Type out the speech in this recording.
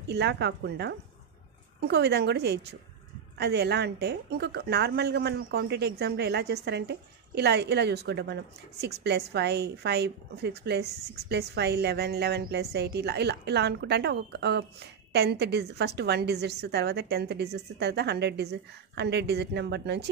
ఇలా కాకుండా ఇంకో విధంగా కూడా చేయొచ్చు. అది ఎలా అంటే, ఇంకొక నార్మల్గా మనం కాంపిటేటివ్ ఎగ్జామ్లో ఎలా చేస్తారంటే ఇలా ఇలా చూసుకుంటాం మనం. 6 + 5 5 6 + 6 + 5 11, 11 + 8 ఇలా ఇలా ఇలా అనుకుంటా. అంటే ఒక 10th digit first 1 digits, తర్వాత 10th digits, తర్వాత 100 digit number నుంచి.